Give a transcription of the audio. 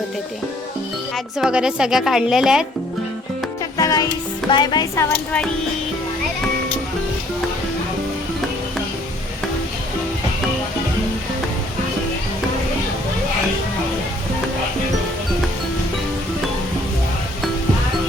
होते ते बॅग्स वगैरे सगळ्या काढलेल्या आहेत. शकता गाईस, बाय बाय सावंतवाडी.